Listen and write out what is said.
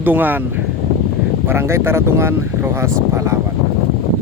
Dungan, Barangay Taradungan, Roxas, Palawan.